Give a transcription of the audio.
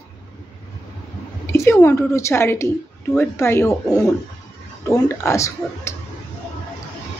If you want to do charity, do it by your own. Don't ask for it.